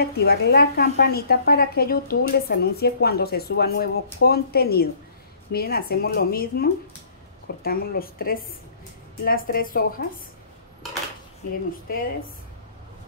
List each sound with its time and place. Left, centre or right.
0.0 s a woman's voice: left